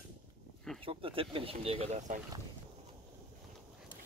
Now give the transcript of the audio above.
Çok da tepmedi şimdiye kadar sanki.